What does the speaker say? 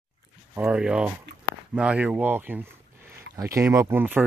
All right, y'all. I'm out here walking. I came up on the first.